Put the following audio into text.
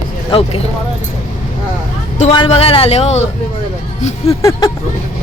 Okay, तुम्हाला बघायला आले हो.